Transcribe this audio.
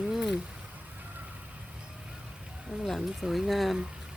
ข้างหลังสวยงาม